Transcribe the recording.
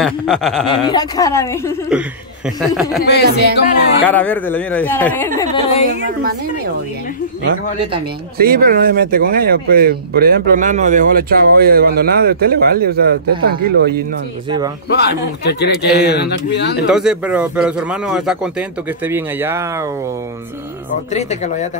Mira cara de... Pues sí, como... Cara verde, le mira ahí. Cara verde, pero ahí. Mi hermano y me llevo bien. ¿Ah? Yo también. Sí, pero no se mete con ellos. Pues, por ejemplo, Nano dejó la chava hoy abandonada, usted le vale, o sea, usted tranquilo allí, no, pues sí va. Ay, ¿usted cree que anda cuidando? Entonces, pero su hermano está contento que esté bien allá o... Sí, o triste que lo haya